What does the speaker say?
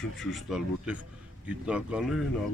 Ցույց տալ, որտեվ գիտնականներ են։